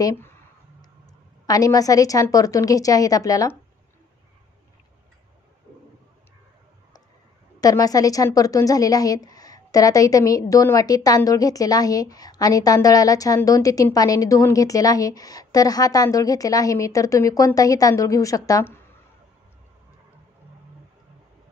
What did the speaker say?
आणि मसाले छान परतून घ्यायचे आहेत आपल्याला. तर मसाले छान परतून झालेले आहेत. तर आता इथं मी 2 वाटी तांदूळ घेतलेला आहे आणि तांदळाला छान 2 ते 3 पाण्याने धुवून घेतलेला आहे. तर हा तांदूळ घेतलेला आहे मी, तर तुम्ही कोणताही तांदूळ घेऊ शकता.